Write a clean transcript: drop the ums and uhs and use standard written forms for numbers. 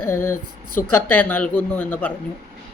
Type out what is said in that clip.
സുഖത്തെ നൽകുന്നു എന്ന് പറഞ്ഞു.